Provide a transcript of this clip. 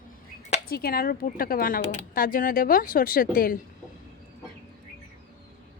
Chicken আলুর পুরটাকে বানাবো, তার জন্য দেব সর্ষের তেল।